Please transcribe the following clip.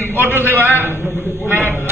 Otro se va a